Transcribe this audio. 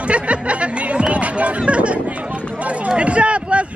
Good job, Leslie.